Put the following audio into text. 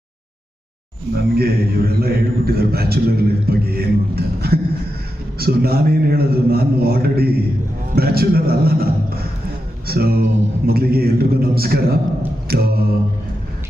ನನಗೆ ಇವರೆಲ್ಲ ಹೇಳ್ಬಿಟ್ಟಿದ್ದಾರೆ ಬ್ಯಾಚುಲರ್ ಲೈಫ್ ಬಗ್ಗೆ ಏನು ಅಂತ. ಸೊ ನಾನೇನು ಹೇಳೋದು, ನಾನು ಆಲ್ರೆಡಿ ಬ್ಯಾಚುಲರ್ ಅಲ್ಲ ನಾನು. ಸೊ ಮೊದಲಿಗೆ ಎಲ್ರಿಗೂ ನಮಸ್ಕಾರ.